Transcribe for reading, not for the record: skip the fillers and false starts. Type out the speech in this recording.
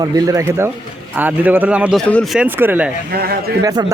বিলটা রেখে দাও। আর দ্বিতীয় কথা হলো আমার দোস্ত যদি চেঞ্জ করে নেয়, ব্যবসার।